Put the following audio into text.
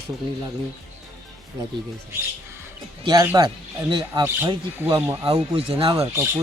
શોકની લાગણી વ્યાપી ગઈ છે. ત્યારબાદ અમે આ ફરીથી કૂવામાં આવું કોઈ જનાવર કે કોઈ.